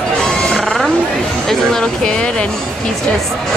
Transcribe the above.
There's a little kid and he's just